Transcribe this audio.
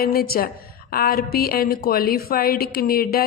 چ، RPN qualified, Canada.